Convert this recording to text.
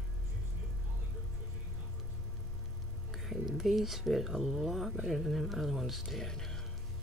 Okay, these fit a lot better than them other ones did.